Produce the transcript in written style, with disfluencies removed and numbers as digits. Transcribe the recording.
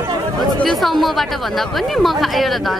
त्यो समूहबाट भन्दा पनि म एउटा।